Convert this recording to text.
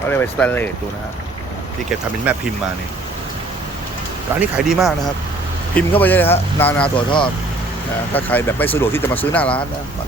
เขาเรียกว่าสแตนเลสดูนะฮะ ที่เก็บทำเป็นแม่พิมพ์มานี่ ร้านนี้ขายดีมากนะครับ พิมพ์เข้าไปได้เลยฮะนานาถั่วทอดนะถ้าใครแบบไม่สะดวกที่จะมาซื้อหน้าร้านนะมา